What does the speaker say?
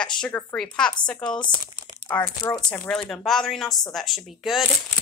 Got sugar-free popsicles. Our throats have really been bothering us, so that should be good.